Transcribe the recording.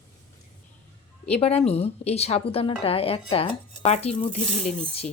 এবার আমি এই সাবুদানাটা একটা বাটির মধ্যে ঢেলে নিচ্ছি।